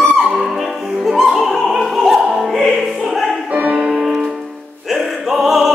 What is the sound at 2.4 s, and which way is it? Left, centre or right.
Music, centre.